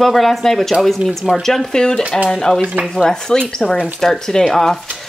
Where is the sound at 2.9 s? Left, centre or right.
Centre.